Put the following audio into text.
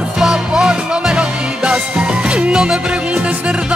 Favor, no me lo digas, no me preguntes verdad.